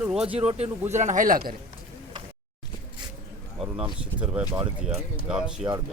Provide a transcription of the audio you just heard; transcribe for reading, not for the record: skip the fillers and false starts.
રોજી રોટીનું ગુજરાન હાયલા કરે. મારું નામ સિત્તરભાઈ બાળદિયા, ગામ શિયાળ.